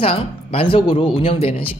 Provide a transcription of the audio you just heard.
항상 만석으로 운영되는